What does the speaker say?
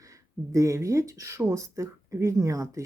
9 шостих відняти.